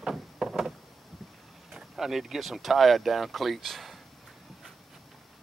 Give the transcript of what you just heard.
I need to get some tie down cleats.